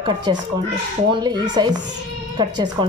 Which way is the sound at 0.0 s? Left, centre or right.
Centre.